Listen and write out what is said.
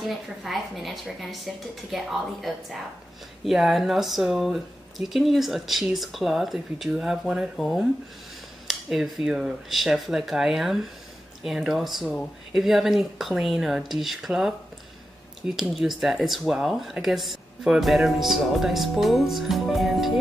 In it for 5 minutes, we're going to sift it to get all the oats out. Yeah, and also you can use a cheesecloth if you do have one at home, if you're a chef like I am. And also if you have any clean dishcloth, you can use that as well, I guess, for a better result, I suppose. And